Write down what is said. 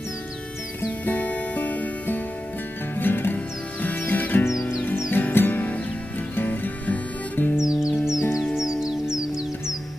(no speech)